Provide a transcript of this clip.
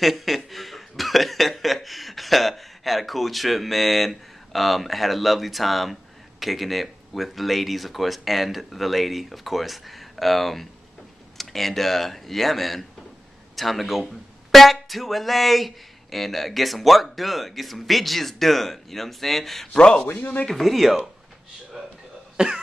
But had a cool trip, man. Had a lovely time kicking it with the ladies, of course, and the lady, of course. Yeah, man. Time to go back to LA and get some work done, get some vidges done. You know what I'm saying? Bro, when are you gonna make a video? Shut up, cuz.